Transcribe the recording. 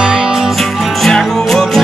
Shackle.